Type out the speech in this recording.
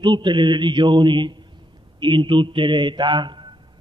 Tutte le religioni, in tutte le età.